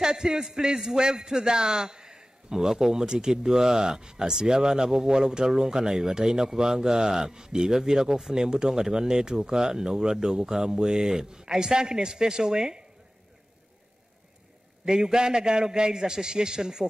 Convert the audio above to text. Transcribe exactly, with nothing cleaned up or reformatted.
Please wave to the Mubaka obumutikiddwa asibye abaana ab'obuwala obutalulunkana bye batalina kubanga bye bibaviirako okufuna embuto nga tebanneetuuka n'obulwadde obukambwe. I thank in a special way the Uganda Girl Guides Association for.